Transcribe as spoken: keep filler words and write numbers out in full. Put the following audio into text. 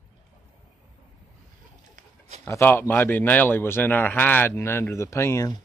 I thought maybe Nellie was in there hiding under the pen.